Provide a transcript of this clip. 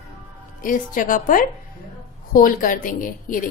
इस जगह पर होल कर देंगे। ये देखिए।